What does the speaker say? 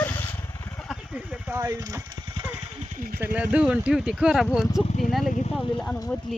काय? सगळं धुवून ठेवते, खराब होऊन चुकती ना, लगेच सावलीला आणून वतली.